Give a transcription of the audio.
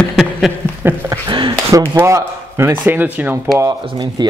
Non può, non essendoci, non può smentire.